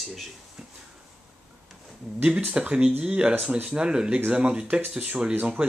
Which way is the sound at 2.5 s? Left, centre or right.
Right.